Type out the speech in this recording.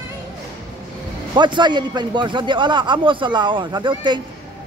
Pode sair ali para ir embora, já deu. Olha lá, a moça lá, ó, já deu tempo.